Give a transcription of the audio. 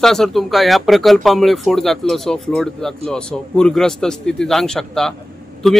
Sir, तुमकां ह्या प्रकल्पामुळे फोड जातलो असो, फ्लोड जातलो असो, पूरग्रस्त स्थिती जावंक शकता? तुमी.